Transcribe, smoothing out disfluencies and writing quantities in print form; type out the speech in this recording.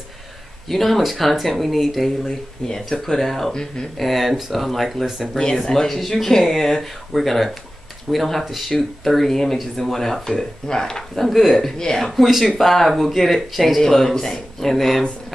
You know how much content we need daily to put out? Mm-hmm. And so I'm like, listen, bring as much as you can. We don't have to shoot 30 images in one outfit. Right. 'Cause I'm good. Yeah. We shoot 5, we'll get it, change clothes. And then Awesome.